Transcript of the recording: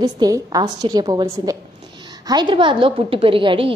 తెలిస్తే ఆశ్చర్యపోవలసిందే. హైదరాబాద్లో పుట్టి పెరిగాడు ఈ.